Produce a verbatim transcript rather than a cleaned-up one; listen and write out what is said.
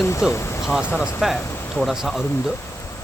हा असा रस्ता आहे, थोडासा अरुंद.